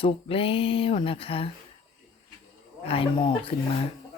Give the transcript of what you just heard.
สุกแล้วนะคะ อายหม้อขึ้นมา